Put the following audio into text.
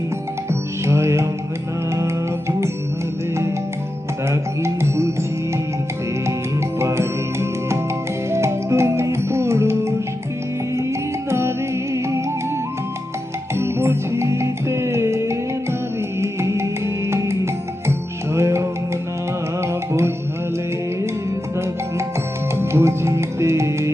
স্বয়ং না বুঝালে তাকি বুঝিতে পারি। তুমি পুরুষ কি নারী বুঝিতে নারী, স্বয়ং না বোঝালে তাকে বুঝিতে।